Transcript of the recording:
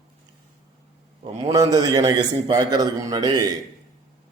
இப்போ 3ஆம் தேதிக்கான கெஸ்ஸிங் பார்க்கறதுக்கு முன்னாடி.